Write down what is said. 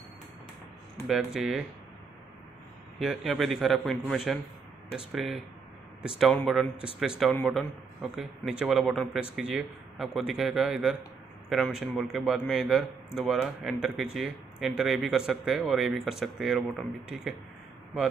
Back जाइए, यहाँ पे दिखा रहा है आपको information. Just press this down button, just press down button, okay. नीचे वाला बटन प्रेस कीजिए, आपको दिखाएगा इधर परमिशन बोल के। बाद में इधर दोबारा एंटर कीजिए, एंटर ये भी कर सकते हैं और ये भी कर सकते हैं, एरो बटन भी, ठीक है। बाद।